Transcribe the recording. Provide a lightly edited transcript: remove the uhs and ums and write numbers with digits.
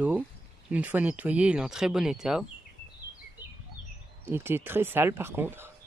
Une fois nettoyé, il est en très bon état. Il était très sale par contre.